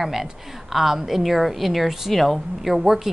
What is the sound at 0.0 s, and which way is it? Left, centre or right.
A woman's voice, centre.